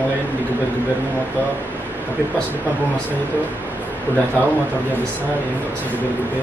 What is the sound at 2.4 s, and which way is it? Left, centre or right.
A woman's voice, right.